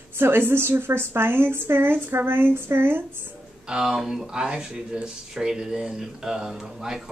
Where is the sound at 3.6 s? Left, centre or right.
Centre.